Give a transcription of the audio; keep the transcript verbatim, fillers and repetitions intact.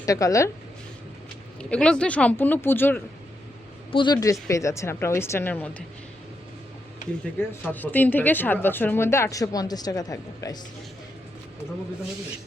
একটা কালার। এগুলো একদম সম্পূর্ণ পুজোর পুজোর ড্রেস পেয়ে যাচ্ছেন আপনার ওয়েস্টার্নের মধ্যে। তিন থেকে সাত বছর। তিন থেকে সাত বছরের মধ্যে আটশো পঞ্চাশ টাকা থাকবে প্রাইস। ওটার মধ্যে এটা হবে?